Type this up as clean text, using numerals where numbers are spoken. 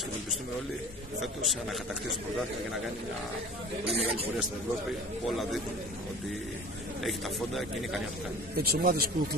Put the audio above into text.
Και ευελπιστούμε όλοι φέτος να κατακτήσει το πρωτάθλημα για να κάνει μια πολύ μεγάλη πορεία στην Ευρώπη. Όλα δείχνουν ότι έχει τα φόντα και είναι ικανή να το κάνει. Με τις ομάδες που